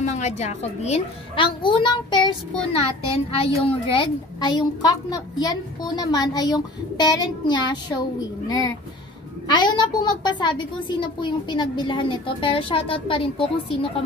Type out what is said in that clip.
Mga Jacobin. Ang unang pairs po natin ay yung red, ay yung cock na, yan po naman ay yung parent niya, show winner. Ayaw na po magpasabi kung sino po yung pinagbilhan nito, pero shoutout pa rin po kung sino ka.